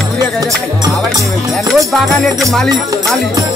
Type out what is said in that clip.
ঘুরে গাইরে খাই। ওই বাগানের যে মালিক।